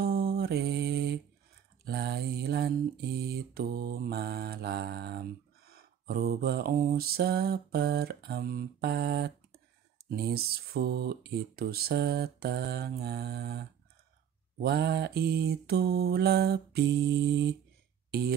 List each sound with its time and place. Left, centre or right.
0.0 s mantra: right